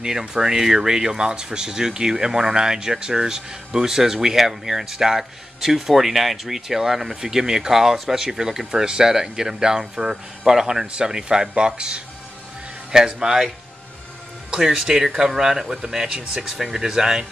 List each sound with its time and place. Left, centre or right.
0.3 s speech: centre
14.5 s speech: centre